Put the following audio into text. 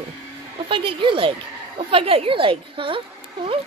What if I got your leg? What if I got your leg? Huh? Huh?